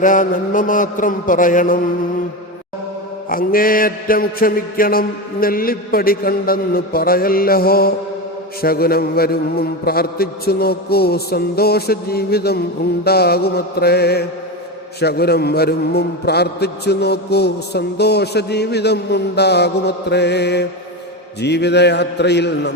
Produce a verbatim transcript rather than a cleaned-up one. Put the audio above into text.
നന്മ മാത്രം പറയണം. അങ്ങേയറ്റം ക്ഷമിക്കണം, നെല്ലിപ്പടി കണ്ടെന്ന് പറയല്ലഹോ. ശകുനം വരും മുൻ പ്രാർത്ഥിച്ചു നോക്കൂ, സന്തോഷ ജീവിതം ഉണ്ടാകുമത്രേ. ശകുനം വരും മുൻ പ്രാർത്ഥിച്ചു നോക്കൂ, സന്തോഷ ജീവിതം ഉണ്ടാകുമത്രേ. ജീവിതയാത്രയിൽ.